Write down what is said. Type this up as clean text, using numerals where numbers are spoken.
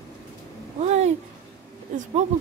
Why is Roblox?